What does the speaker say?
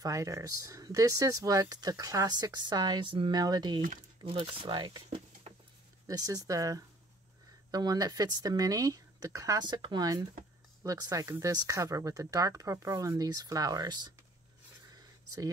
Dividers. This is what the classic size Melody looks like. This is the one that fits the mini. The classic one looks like this cover with the dark purple and these flowers. So you